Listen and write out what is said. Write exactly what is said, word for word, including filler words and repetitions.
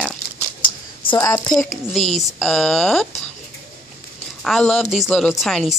So I picked these up. I love these little tiny